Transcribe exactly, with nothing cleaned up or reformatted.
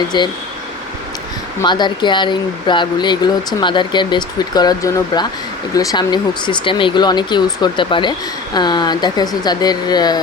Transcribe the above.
যে mother caring ব্রাগুলো, এগুলো হচ্ছে mother care breast feed করার জন্য ব্রা। এগুলো সামনে হুক সিস্টেম, এগুলো অনেকে ইউজ করতে পারে। দেখা যাচ্ছে যাদের।